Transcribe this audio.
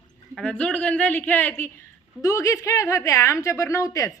आता जोडगण झाली खेळायची, दोघीच खेळत होत्या, आमच्या बरोबर नव्हत्याच.